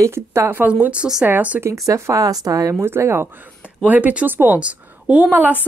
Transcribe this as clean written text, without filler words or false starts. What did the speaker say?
Que tá, faz muito sucesso e quem quiser faz, tá? É muito legal. Vou repetir os pontos. Uma laçada.